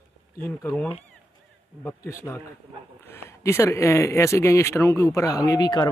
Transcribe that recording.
3 करोड़ 32 लाख। जी sir, ऐसे गैंगस्टरों के ऊपर आगे भी कार्रवाई।